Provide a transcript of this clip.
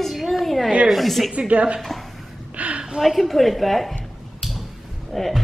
It's really nice. Here, let me see. Together. Oh, I can put it back.